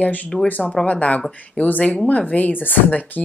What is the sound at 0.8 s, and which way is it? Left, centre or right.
Speech, left.